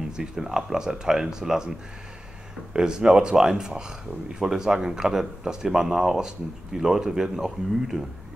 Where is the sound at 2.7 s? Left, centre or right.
Centre.